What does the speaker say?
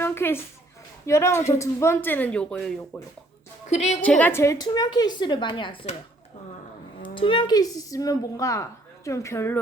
케이스. 여러분, 저 두 번째는 요거요, 요거, 요거. 그리고 제가 제일 투명 케이스를 많이 안 써요. 아. 투명 케이스 쓰면 뭔가 좀 별로.